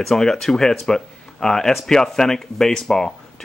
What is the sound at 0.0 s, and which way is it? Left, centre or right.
Speech, centre.